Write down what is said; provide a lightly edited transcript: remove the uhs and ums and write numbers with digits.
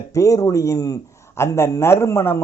பேரொளியின் அந்த நறுமணம்.